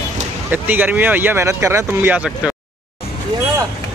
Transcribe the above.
इतनी गर्मी में भैया मेहनत कर रहे हैं, तुम भी आ सकते हो।